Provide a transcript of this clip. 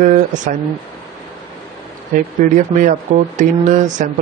एक पीडीएफ में आपको 3 सैंपल।